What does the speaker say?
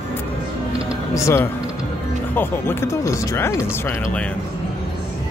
That was oh, look at all those dragons trying to land.